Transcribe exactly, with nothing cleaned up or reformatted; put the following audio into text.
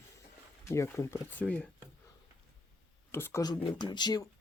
Як він працює, то скажу, не включив.